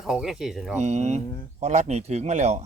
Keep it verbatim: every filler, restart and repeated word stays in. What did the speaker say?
เขาจังซี่ซั่นดอก อืมพอรัดนี่ถึงมาแล้ว